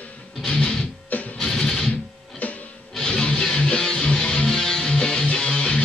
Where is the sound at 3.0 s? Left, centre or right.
Left.